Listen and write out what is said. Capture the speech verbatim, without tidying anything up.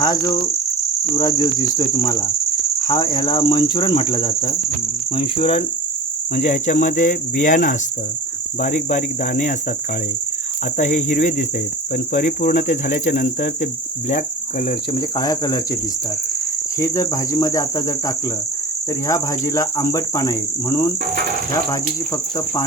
हा जो तुरा जो दिसतोय तुम्हाला, हा याला मंचुरन म्हटलं जातं. मंचुरन म्हणजे ह्याच्यामध्ये बियाणं असतं, बारीक बारीक दाणे असतात काळे. आता हे हिरवे दिसत आहेत, पण परिपूर्ण ते झाल्याच्या नंतर ते ब्लॅक कलरचे म्हणजे काळ्या कलरचे दिसतात. हे जर भाजीमध्ये आता जर टाकलं तर ह्या भाजीला आंबटपणा येईल, म्हणून ह्या भाजीची फक्त पान.